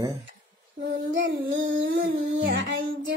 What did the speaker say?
Nun jan ni mun ya ain.